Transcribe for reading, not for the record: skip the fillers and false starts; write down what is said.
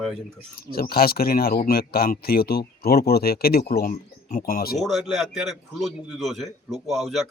આયોજન કરશું. સાહેબ, ખાસ કરીને આ રોડનું એક કામ થયું હતું, રોડ પૂરો થયો, કઈ ખુલ્લો મૂકવામાં આવશે? રોડ એટલે અત્યારે ખુલ્લો જ મૂકી દીધો છે, લોકો આવજા.